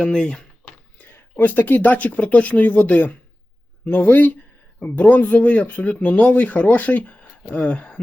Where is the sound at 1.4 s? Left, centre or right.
Left.